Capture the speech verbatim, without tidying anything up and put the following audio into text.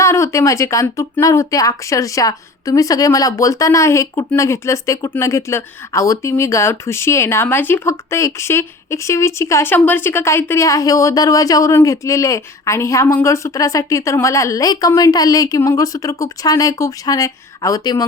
होते माझे कान तुटणार होते अक्षरशः. तुम्ही सगळे मला बोलताना हे कुठनं घेतलंस, ते कुठनं घेतलं. अहो ती मी ग ठुशी आहे ना माझी, फक्त एकशे एकशे वीसची का शंभरची का काहीतरी आहे हो, दरवाजावरून घेतलेले आहे. आणि ह्या मंगळसूत्रासाठी तर मला लय कमेंट आले की मंगळसूत्र खूप छान आहे, खूप छान आहे. अहो ते.